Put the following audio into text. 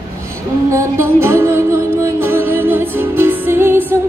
難道愛愛愛愛我對愛情已死心？